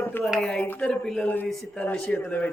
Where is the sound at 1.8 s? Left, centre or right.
Centre.